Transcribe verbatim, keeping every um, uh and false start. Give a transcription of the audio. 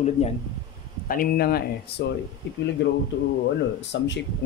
Tulad niyan, tanim na nga eh. So, it will grow to ano, some shape.